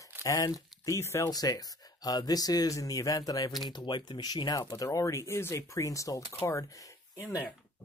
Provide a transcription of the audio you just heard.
And the failsafe. This is in the event that I ever need to wipe the machine out, but there already is a pre-installed card in there.